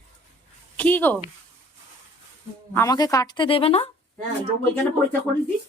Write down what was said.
কি গো, আমাকে কাটতে দেবে না? হ্যাঁ, দেবো, এখানে পরিষ্কার করে দিই।